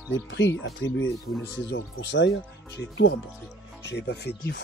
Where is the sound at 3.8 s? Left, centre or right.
Left.